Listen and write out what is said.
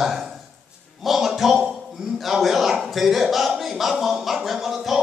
Mama taught, well, I can tell you that about me. My grandmother taught.